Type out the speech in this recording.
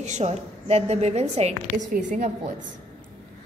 Make sure that the bevel side is facing upwards.